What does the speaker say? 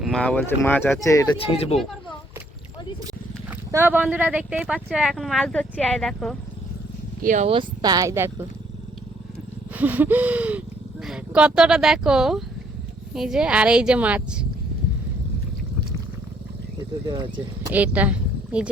মা বলছে মাছ আছে, এটা ছিঁচবো। তো বন্ধুরা দেখতেই পাচ্ছ এখন মাছ ধরছি। আয় দেখো কি অবস্থা, এই দেখো কতটা, দেখো এই যে, আর এই যে মাছ এটা দেওয়া আছে। এটা। এই যে।